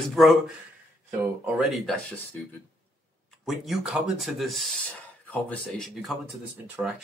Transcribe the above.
Bro. So already that's just stupid. When you come into this conversation, you come into this interaction,